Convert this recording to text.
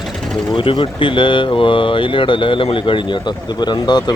ഒരു വെട്ടി അയിലയുടെ ലേലം വിളി കഴിഞ്ഞു കേട്ടോ. ഇതിപ്പോൾ രണ്ടാമത്തെ.